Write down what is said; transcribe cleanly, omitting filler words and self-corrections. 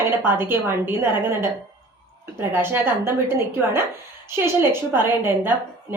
അങ്ങനെ പതുക്കെ വണ്ടിയിൽ നിന്ന് ഇറങ്ങുന്നുണ്ട്. പ്രകാശനൊക്കെ അന്തം വിട്ട് നിൽക്കുവാണ്. ശേഷം ലക്ഷ്മി പറയണ്ടേ, എന്താ?